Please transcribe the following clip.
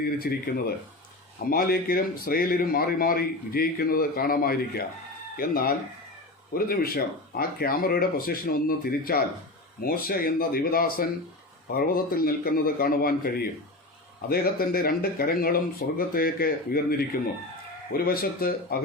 ചിത്രീകരിച്ചിരിക്കുന്നത്. അമാലേക്യരും ഇസ്രായേല്യരും മാറി മാറി വിജയിക്കുന്നത് കാണാമായിരിക്കാം. എന്നാൽ ഒരു നിമിഷം ആ ക്യാമറയുടെ പൊസിഷൻ ഒന്ന് തിരിച്ചാൽ മോശ എന്ന ദൈവദാസൻ പർവ്വതത്തിൽ നിൽക്കുന്നത് കാണുവാൻ കഴിയും. അദ്ദേഹത്തിന്റെ രണ്ട് കരങ്ങളും സ്വർഗത്തേക്ക് ഉയർന്നിരിക്കുന്നു. ഒരു വശത്ത്.